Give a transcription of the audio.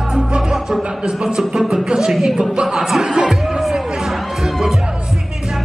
So got this muscle because she he provides.